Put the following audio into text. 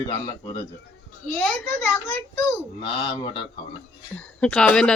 রান্না করেছে। খেয়ে তো দেখো একটু। না, আমি ওটা খাবো না। খাবে না।